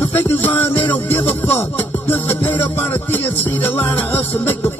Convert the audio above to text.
The fake news line, they don't give a fuck. Cause they paid up by the DNC to lie to us and make the